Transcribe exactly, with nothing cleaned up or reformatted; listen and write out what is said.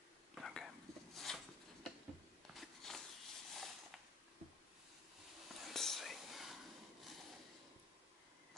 Okay. Let's see.